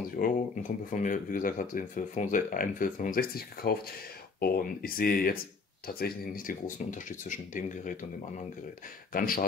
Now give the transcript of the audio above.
Euro. Ein Kumpel von mir, wie gesagt, hat den für einen für 65 gekauft und ich sehe jetzt tatsächlich nicht den großen Unterschied zwischen dem Gerät und dem anderen Gerät. Ganz schade.